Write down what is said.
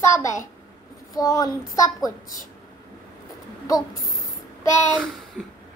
सब है, फोन, सब कुछ, बुक्स, पेन।